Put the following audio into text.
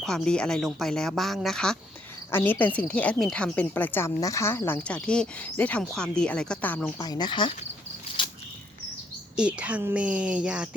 ความดีอะไรลงไปแล้วบ้างนะคะ อันนี้เป็นสิ่งที่แอดมินทำเป็นประจำนะคะ หลังจากที่ได้ทำความดีอะไรก็ตามลงไปนะคะ อิทังเมยาติ